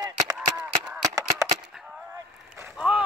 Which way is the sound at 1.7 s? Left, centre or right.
Centre.